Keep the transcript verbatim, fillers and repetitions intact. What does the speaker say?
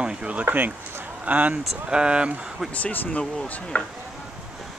If you were the king. And um, we can see some of the walls here.